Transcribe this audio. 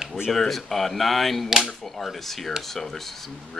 Well, there's 9 wonderful artists here, so there's some